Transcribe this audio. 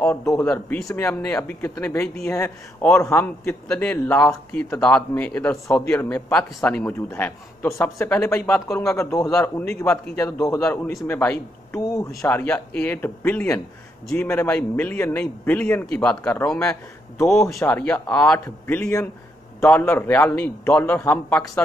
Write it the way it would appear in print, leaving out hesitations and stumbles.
और 2020 में हमने अभी कितने भेज दिए हैं और हम कितने लाख की तादाद में इधर सऊदी अरब में पाकिस्तानी मौजूद हैं। तो सबसे पहले भाई बात करूंगा, अगर 2019 की बात की जाए तो 2019 में भाई 2.8 बिलियन, जी मेरे भाई मिलियन नहीं बिलियन की बात कर रहा हूं मैं, 2.8 बिलियन डॉलर, रियाल नहीं डॉलर हम पाकिस्तान।